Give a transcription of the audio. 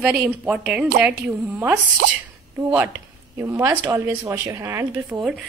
Very important that you must do what? You must always wash your hands before.